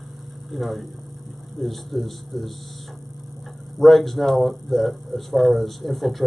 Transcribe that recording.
You know, there's regs now that as far as infiltration.